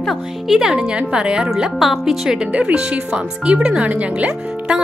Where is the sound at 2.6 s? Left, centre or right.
Right.